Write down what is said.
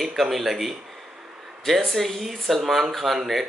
एक कमी लगी, जैसे ही सलमान खान ने